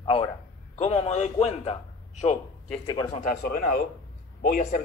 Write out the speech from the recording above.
Ahora, ¿cómo me doy cuenta yo que este corazón está desordenado? Voy a hacer